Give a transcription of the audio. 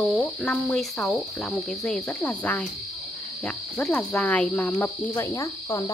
Số 56 là một cái dề rất là dài. Dạ, rất là dài mà mập như vậy nhá. Còn